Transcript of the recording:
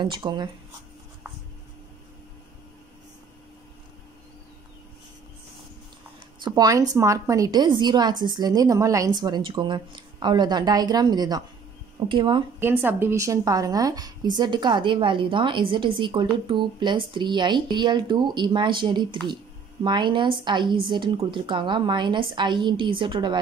வரைஞ்சிக்கோங்க. So points mark பண்ணிவிட்டு zero ஆக்சிஸ்லேருந்து இந்த மாதிரி லைன்ஸ் வரைஞ்சிக்கோங்க. அவ்வளோதான், டயக்ராம் இதுதான். ஓகேவா? செகண்ட் சப்டிவிஷன் பாருங்கள். இசட்டுக்கு அதே வேல்யூ தான். Z is equal to 2 plus 3i, real 2 imaginary 3 minus I இசட்னு கொடுத்துருக்காங்க. Minus I into இசட்டோட.